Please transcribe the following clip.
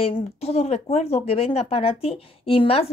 Todo recuerdo que venga para ti y más.